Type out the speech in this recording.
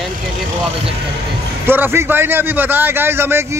के लिए गोवा विजिट करते हैं। तो रफ़ीक भाई ने अभी बताया गाइस हमें कि।